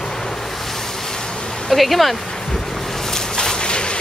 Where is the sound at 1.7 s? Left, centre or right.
Centre.